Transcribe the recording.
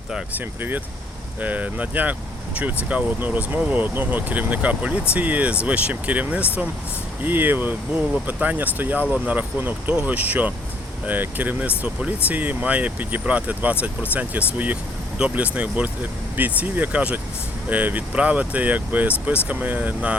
Так, всім привіт. На днях чув цікаву одну розмову одного керівника поліції з вищим керівництвом. І було питання стояло на рахунок того, що керівництво поліції має підібрати 20% своїх доблесних бійців, як кажуть, відправити якби списками на